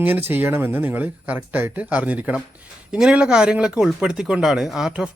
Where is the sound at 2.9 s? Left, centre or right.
Centre.